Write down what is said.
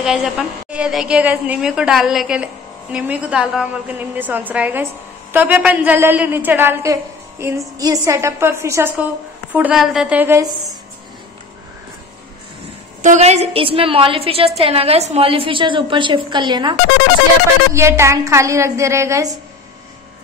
Guys अपन। ये देखिए guys निम्मी को डालने के लिए, निम्मी को डाल रहा हूँ बोल के निम्मी सोच रहा है गाइस। तो अभी अपन जल्दी जल्दी नीचे डाल के इस सेटअप पर फिशेस को फूड डाल देते हैं गाइस। तो गाइस इसमें मॉली फिशेस थे ना guys, Molly fishes ऊपर शिफ्ट कर लेना, इसलिए अपन ये टैंक खाली रख दे रहे हैं गाइस।